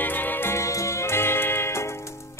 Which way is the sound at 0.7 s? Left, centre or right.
Left.